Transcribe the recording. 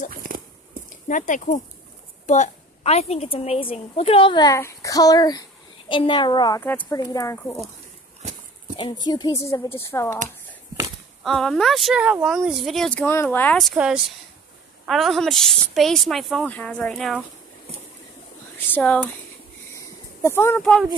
Not that cool, but I think it's amazing. Look at all that color in that rock. That's pretty darn cool. And a few pieces of it just fell off. I'm not sure how long this video is going to last because I don't know how much space my phone has right now. So the phone will probably just